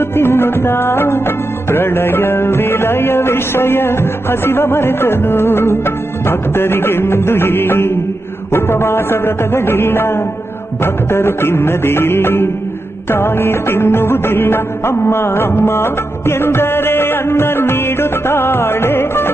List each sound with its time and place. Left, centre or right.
0.0 s music: left
1.7 s music of bollywood: left